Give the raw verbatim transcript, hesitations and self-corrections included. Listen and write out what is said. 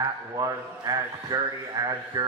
That was as dirty as dirty.